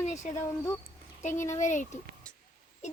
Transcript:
ಇಂಡೋನೇಷ್ಯಾದ ಒಂದು ತೆಂಗಿನ ವೆರೈಟಿ.